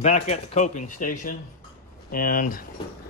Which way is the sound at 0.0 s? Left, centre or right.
Left.